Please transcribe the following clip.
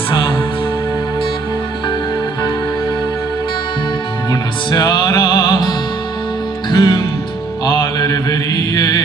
Sat. Bună seara, cânt al reveriei.